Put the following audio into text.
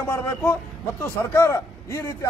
ಮಾಡಬೇಕು ಮತ್ತು ಸರ್ಕಾರ ಈ ರೀತಿ.